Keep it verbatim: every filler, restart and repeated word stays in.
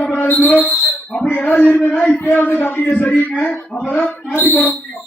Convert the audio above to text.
அப்படி ஏதாவது இருந்ததுன்னா இப்பயே வந்து கமிட்டியை சொல்லிங்க, அப்பதான் மாத்தி போட முடியும்.